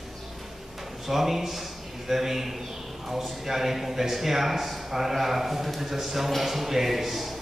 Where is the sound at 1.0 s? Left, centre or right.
Centre.